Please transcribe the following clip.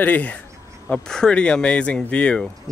A pretty amazing view.